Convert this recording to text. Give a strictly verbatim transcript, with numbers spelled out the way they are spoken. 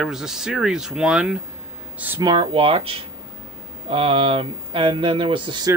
There was a Series one smartwatch, um, and then there was the Series